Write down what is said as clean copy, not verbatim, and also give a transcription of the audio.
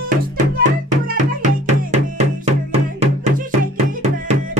Mistullan purapallayki, mistullan tukuchishaykipa.